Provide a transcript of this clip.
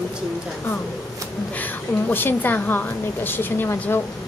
经这样子。我现在哈，那个师兄念完之后。